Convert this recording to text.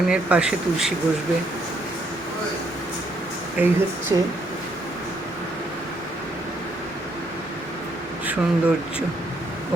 পাশে তুলসী বসবে। এই হচ্ছে সৌন্দর্য।